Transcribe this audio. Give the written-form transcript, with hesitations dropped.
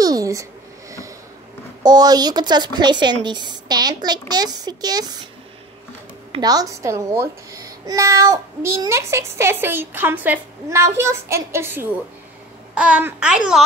Or you could just place it in the stand like this, I guess. That'll still work. Now, the next accessory comes with, now here's an issue. I lost.